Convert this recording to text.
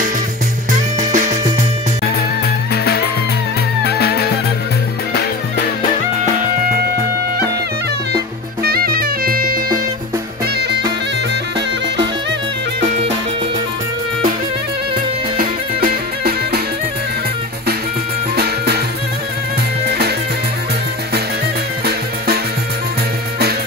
(no speech)